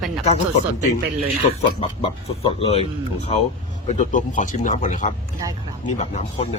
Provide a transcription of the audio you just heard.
เป็นแบบ เจ้าก็สด สดๆ จริง เป็นๆเลยนะ สดสดๆแบบสดๆเลยของเขาเป็นตัวตัวผมขอชิมน้ำก่อนนะครับ ได้ครับ นี่แบบน้ำข้นนะ